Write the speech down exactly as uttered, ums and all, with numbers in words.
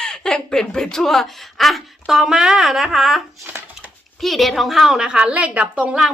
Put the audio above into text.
ยังเป็นไปทั่วอ่ะต่อมานะคะ ที่เด็ดของเฮานะคะ เลขดับตรงล่าง